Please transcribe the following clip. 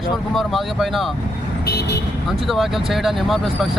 లక్ష్మణ్ కుమార్ మాదిగ పైన అనుచిత వ్యాఖ్యలు చేయడాన్ని ఎంఆర్పీఎస్ పక్షాన.